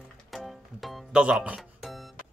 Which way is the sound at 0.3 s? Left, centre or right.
Centre.